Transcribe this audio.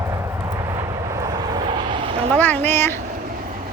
ต้องระวังแน่